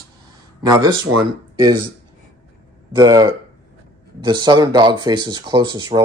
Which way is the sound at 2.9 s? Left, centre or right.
Centre.